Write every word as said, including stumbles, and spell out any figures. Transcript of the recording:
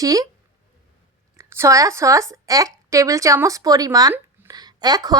Soya sauce এক table চামচ পরিমাণ। এখন।